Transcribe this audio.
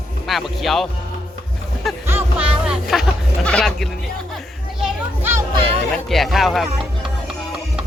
มาบักเขียว ข้าวเปล่าอ่ะ มันกำลังกินนี่ ไม่ใช่รุ่นข้าวเปล่า กำลังแก่ข้าวครับ